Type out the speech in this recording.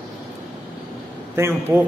Tem um pouco.